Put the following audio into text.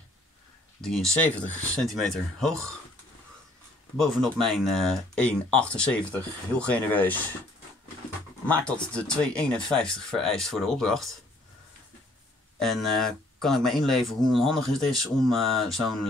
73 centimeter hoog. Bovenop mijn 1,78, heel genereus. Maakt dat de 2,51 vereist voor de opdracht. En kan ik me inleven hoe onhandig het is om zo'n